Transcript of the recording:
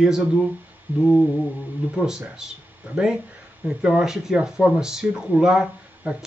Do processo, tá bem? Então, acho que a forma circular aqui.